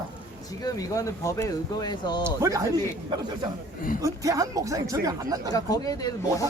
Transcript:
지금 이거는 법에 의거해서 법이 아니지. 은퇴한 목사님 적용 안 난다. 그러니까 거기에 대해서 뭐.